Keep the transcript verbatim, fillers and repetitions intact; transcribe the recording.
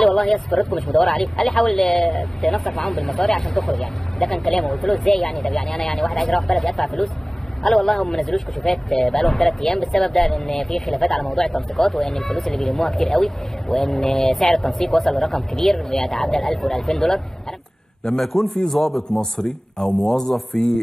والله هي سفارتكم مش مدورة عليكم. قال لي حاول آه، تنسق معاهم بالمصاري عشان تخرج يعني، ده كان كلامه. قلت له إزاي يعني؟ طب يعني أنا يعني واحد عايز أروح بلدي ادفع فلوس؟ قال والله هم ما نزلوش كشوفات آه، بقالهم ثلاث أيام بالسبب ده، لأن في خلافات على موضوع التنسيقات، وان الفلوس اللي بيلموها كتير قوي، وان سعر التنسيق وصل لرقم كبير بيتعدى ال ألف وال ألفين دولار. أنا لما يكون في ضابط مصري أو موظف في.